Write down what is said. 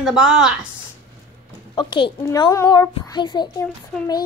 The boss. Okay, no more private information.